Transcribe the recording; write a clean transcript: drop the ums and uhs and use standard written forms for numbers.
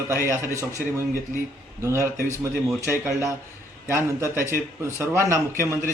आहे, यासाठी स्वाक्षरी मोहीम घेतली. 2023मध्ये मोर्चाही काढला. त्यानंतर त्याचे सर्वांना मुख्यमंत्री.